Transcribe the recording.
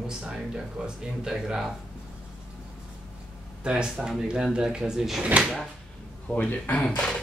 Muszáj, ugye akkor az integrál teszt áll még rendelkezésünkre, hogy